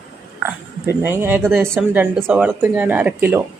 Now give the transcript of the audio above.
പിന്നെ ഏകദേശം 2 സവാളക്ക് ഞാൻ 1/2 കിലോ.